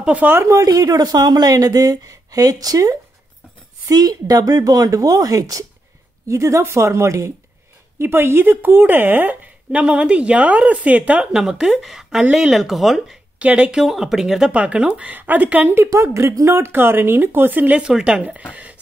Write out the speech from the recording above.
அப்போ ஃபார்மால்டிஹைடோட ஃபார்முலா என்னது? HC double bond OH. இதுதான் ஃபார்மால்டிஹைட். இப்போ இது கூட நம்ம வந்து யாரை சேர்த்தா நமக்கு அல்லைல் ஆல்கஹால் கிடைக்கும் அப்படிங்கிறத பார்க்கணும். அது கண்டிப்பாக கிரிக்னார்ட் காரணின்னு கொஸ்டின்லேயே சொல்லிட்டாங்க.